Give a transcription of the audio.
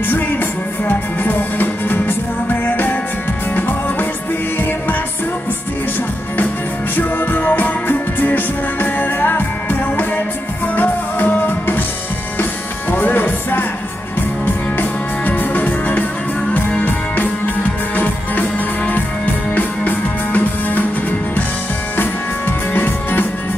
Dreams were fighting for. Tell me that you'll always be my superstition. You're the one condition that I've been waiting for. A little sax.